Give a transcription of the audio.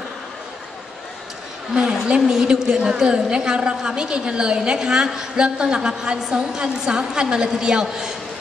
แหม่เล่มนี้ดุเดือดเหลือเกินนะคะ ราคาไม่เกณฑ์กันเลยนะคะ เริ่มต้นหลักละพัน2,000 3,000มาเลยทีเดียว